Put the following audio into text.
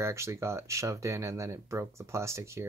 Actually got shoved in and then it broke the plastic here.